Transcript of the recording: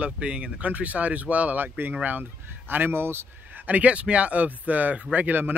Love being in the countryside as well. I like being around animals, and it gets me out of the regular